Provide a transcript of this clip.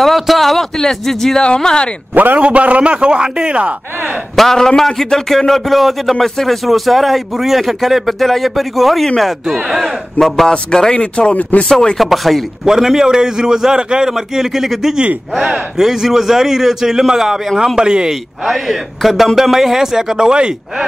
Sababtoo ah wakhti leesjijiidaaho ma harin. War anigu baarlamaanka waxaan dhihi lahaa, baarlamaankii dalkeennoo bilahoodii dhammaystay ra'iisul wasaarahay buriyeenkan kalee beddelaya beriguu hor yimaado, ma baasgarayni talo mise way ka bakhayli? Warnamiyaw, ra'iisul wasaare Kheyr markii hilkilika diji, ra'iisul wasaarihii reedsay la magacaabay an hambalyeey, ka dambe may hees ee ka dhaway.